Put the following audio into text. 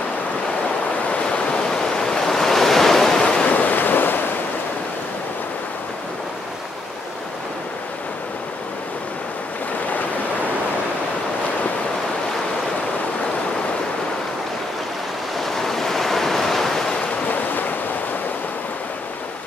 (no speech)